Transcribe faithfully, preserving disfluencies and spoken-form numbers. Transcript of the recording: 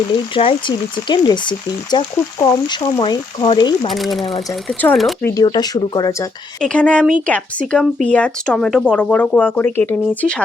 এই dry chilli chicken recipe, যা খুব কম সময় ঘরেই বানিয়ে নেওয়া যায়। তো চলো, ভিডিওটা শুরু করা যাক। এখানে আমি ক্যাপসিকাম, পেঁয়াজ, টমেটো বড় বড় কোয়া করে কেটে নিয়েছি।